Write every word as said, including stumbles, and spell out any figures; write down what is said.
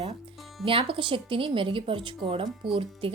జ్ఞాపక శక్తిని మెరుగుపరుచుకోవడం పూర్తిగా.